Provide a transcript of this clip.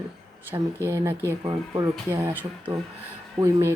স্বামীকে নাকি এখন পরকীয়ায় আসক্ত ওই মেয়ে।